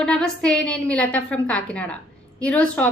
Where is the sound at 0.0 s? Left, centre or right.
Centre.